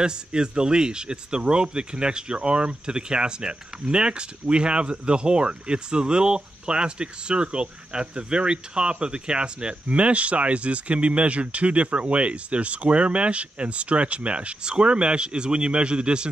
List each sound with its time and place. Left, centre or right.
0.0 s speech: right
9.8 s speech: right